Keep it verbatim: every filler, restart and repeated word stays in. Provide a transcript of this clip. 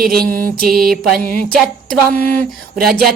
Virinchi ಪಂಚತ್ವಂ ವ್ರಜ.